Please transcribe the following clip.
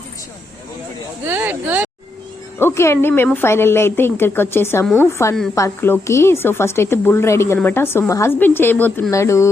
Good good. Okay అండి, మేము final అయితే ఇక్కడికి వచ్చేసాము ఫన్ పార్క్ లోకి. సో ఫస్ట్ అయితే బుల్ రైడింగ్ అనమాట. సో మా హస్బెండ్ చేయబోతున్నాడు.